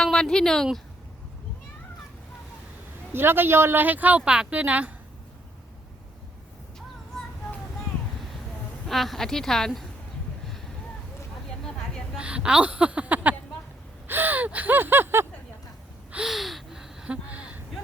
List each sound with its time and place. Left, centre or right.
0.0 s speech: centre
3.1 s speech: right
8.9 s a woman's voice: centre
12.1 s speech: centre
14.1 s gasp: right
16.2 s gasp: centre; by 17.6 s right